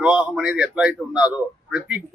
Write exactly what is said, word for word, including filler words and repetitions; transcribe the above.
వివాహం అనేది ఎట్లా అయితే ఉన్నదో ప్రతి.